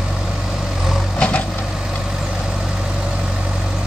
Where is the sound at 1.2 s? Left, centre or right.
Left.